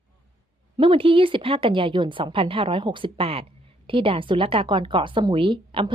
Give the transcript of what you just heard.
เมื่อวันที่ 25 กันยายน 2568 ที่ด่านศุลกากรเกาะสมุยอำเภอ